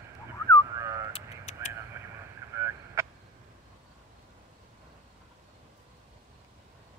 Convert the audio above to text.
For a game plan on when you want them to come back.